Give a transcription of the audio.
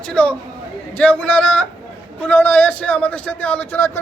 ছিল যে উনারা কুলাউড়া এসে আমাদের সাথে আলোচনা করে।